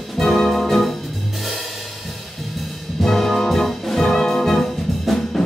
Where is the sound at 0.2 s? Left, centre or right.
Centre.